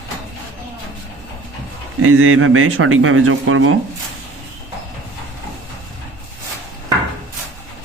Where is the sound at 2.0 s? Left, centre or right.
Right.